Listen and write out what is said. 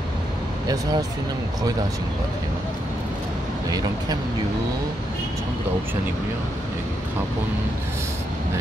에서 할 수 있는 건 거의 다 하신 것 같아요. 네, 이런 캠류 전부 다 옵션이고요. 여기 카본.